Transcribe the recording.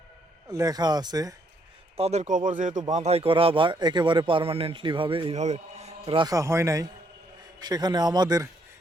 লেখা আছে। তাদের কবর যেহেতু বাঁধাই করা বা একেবারে পার্মানেন্টলিভাবে এইভাবে রাখা হয় নাই, সেখানে আমাদের।